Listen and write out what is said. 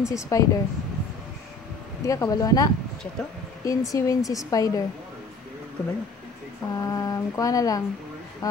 Wincy Spider. Di ka kabalo na? Siya to? Incy Wincy Spider. Kabalo. Kuha na lang.